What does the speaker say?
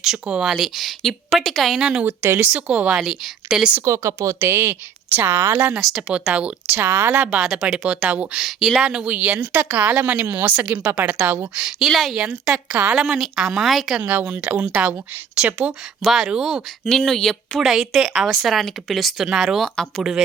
నేర్చుకోవాలి. ఇప్పటికైనా నువ్వు తెలుసుకోవాలి. తెలుసుకోకపోతే చాలా నష్టపోతావు, చాలా బాధపడిపోతావు. ఇలా నువ్వు ఎంత కాలమని మోసగింపబడతావు? ఇలా ఎంత కాలమని అమాయకంగా ఉంటావు చెప్పు? వారు నిన్ను ఎప్పుడైతే అవసరానికి పిలుస్తున్నారో అప్పుడు.